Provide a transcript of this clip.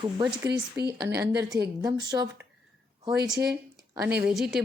ખૂબ જ ક્રિસ્પી અને અંદરથી એકદમ સોફ્ટ હોય છે અને વેજીટેબલ.